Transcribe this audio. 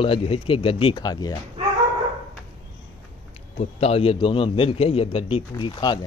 जो है इसके गद्दी खा गया। कुत्ता और ये दोनों मिल के ये गद्दी पूरी खा गए।